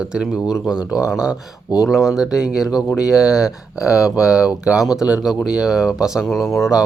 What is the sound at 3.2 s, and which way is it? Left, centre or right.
Speech, left.